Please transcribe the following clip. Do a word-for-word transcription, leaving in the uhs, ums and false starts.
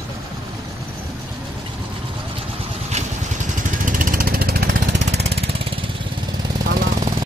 Αλλά.